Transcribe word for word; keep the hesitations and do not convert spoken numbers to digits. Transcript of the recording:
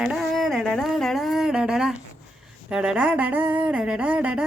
டடடடடடடடடடா. டடடடடடடடடடா.